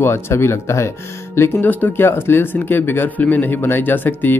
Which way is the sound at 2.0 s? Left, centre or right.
Left.